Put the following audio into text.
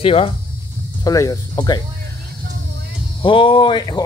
Sí, va. Solo ellos. Ok. Joel.